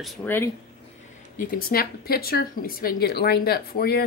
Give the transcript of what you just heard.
Ready? You can snap the picture. Let me see if I can get it lined up for you.